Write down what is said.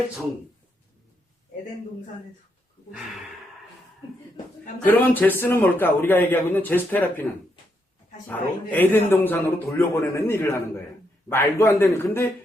정. 에덴 동산에도 그곳. 그러면 제스는 뭘까? 우리가 얘기하고 있는 제스 테라피는 다시 바로 에덴 동산으로 돌려보내는 일을 하는 거예요. 말도 안 되는. 근데